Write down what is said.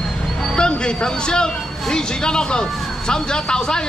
转去糖烧，鱼翅甲落落，掺一个豆沙。